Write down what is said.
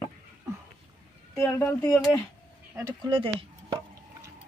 তেল ঢালতে হবে, এটা খুলে দে।